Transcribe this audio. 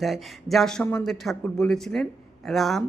যার সম্বন্ধে ঠাকুর বলেছিলেন রাম।